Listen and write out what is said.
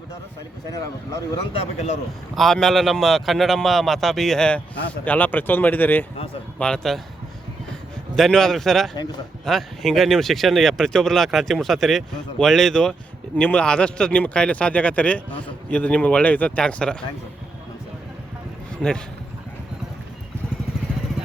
ಬಿಟ್ಟಾರ ಸಾಲಿ ಸೈನ್ಯರ್ ಆಗ್ಬೇಕು ಎಲ್ಲರೂ, ಇವರಂತ ಆಗ್ಬೇಕು ಎಲ್ಲರೂ. ಆಮೇಲೆ ನಮ್ಮ ಕನ್ನಡಮ್ಮ ಮಾತಾ ಬಿ ಹೈ. ಹಾಂ ಸರ್. ಎಲ್ಲ ಪ್ರತಿಯೊಂದು ಮಾಡಿದಿರಿ. ಹಾಂ ಸರ್. ಭಾಳ ಧನ್ಯವಾದ ಸರ. Thank you sir. ಹಾಂ, ಹಿಂಗೆ ನೀವು ಶಿಕ್ಷಣ ಪ್ರತಿಯೊಬ್ಬರೆಲ್ಲ ಕ್ರಾಂತಿ ಮೂಡ್ಸತ್ತೀರಿ, ಒಳ್ಳೇದು. ನಿಮ್ಮ ಆದಷ್ಟು ನಿಮ್ಮ ಕೈಲಿ ಸಾಧ್ಯ ಆಗತ್ತೆ ರೀ. ಹಾಂ ಸರ್. ಇದು ನಿಮ್ಗೆ ಒಳ್ಳೆ ಇದು. Thanks sir. Thanks sir, ನಮಸ್ಕಾರ. ನಡ್ರಿ.